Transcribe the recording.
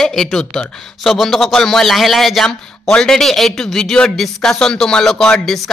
এইটো উত্তৰ। চ' বন্ধুসকল, মই লাহে লাহে যাম। অলৰেডি এইটো ভিডিঅ'ৰ ডিছকাশ্যন তোমালোকৰ।